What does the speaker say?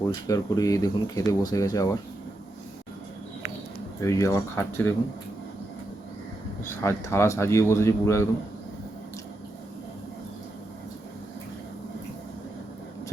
পরিষ্কার করে এই দেখুন খেতে বসে গেছে আবার। এই যে আবার খাচ্ছে দেখুন, থালা সাজিয়ে বসেছে পুরো একদম।